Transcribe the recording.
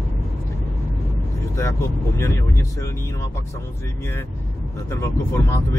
Takže to je jako poměrně hodně silný, no a pak samozřejmě ten velkoformátový.